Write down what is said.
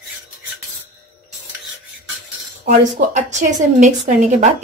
और इसको अच्छे से मिक्स करने के बाद।